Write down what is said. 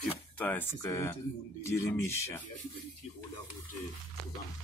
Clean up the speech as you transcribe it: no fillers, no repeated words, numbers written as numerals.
Китайское дерьмище.